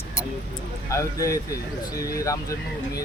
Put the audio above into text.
अयोध्या येथे श्री राम जन्मभूमी.